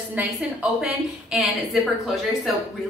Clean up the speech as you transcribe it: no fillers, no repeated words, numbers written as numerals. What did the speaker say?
Nice and open and zipper closure, so really